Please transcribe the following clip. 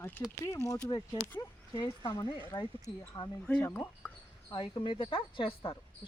చెప్పి మోటివేట్ చేసి చేయిస్తామని రైతుకి హామీ ఇచ్చాము. ఇక మీదట చేస్తారు.